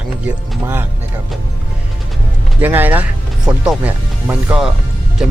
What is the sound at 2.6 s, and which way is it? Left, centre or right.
Speech, centre.